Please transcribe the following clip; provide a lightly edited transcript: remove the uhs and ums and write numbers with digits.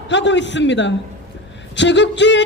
하고 있습니다. 제국주의.